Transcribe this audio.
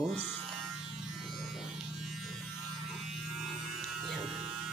Yan.